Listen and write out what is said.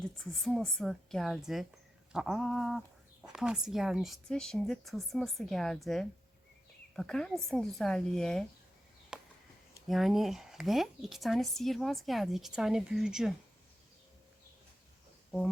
Tılsıması geldi. Aa, kupası gelmişti. Şimdi tılsıması geldi. Bakar mısın güzelliğe? Yani ve iki tane sihirbaz geldi. İki tane büyücü.